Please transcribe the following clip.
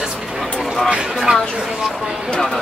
Nu mai ajungem acolo.